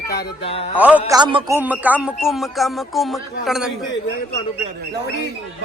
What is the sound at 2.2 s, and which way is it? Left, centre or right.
Speech, centre.